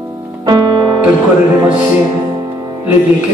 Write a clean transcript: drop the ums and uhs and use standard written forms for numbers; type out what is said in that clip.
Percorreremo assieme le vie che